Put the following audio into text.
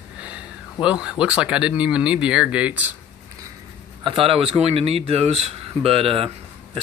Well, it looks like I didn't even need the air gates. I thought I was going to need those, but